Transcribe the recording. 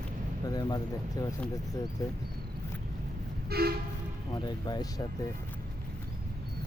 আপনাদের মাঝে দেখতে পাচ্ছেন, যেতে যেতে আমার এক ভাইয়ের সাথে।